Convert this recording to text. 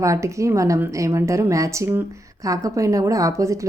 వాటికి మనం ఏమంటారు మ్యాచింగ్ కాకపోయినా కూడా ఆపోజిట్లో.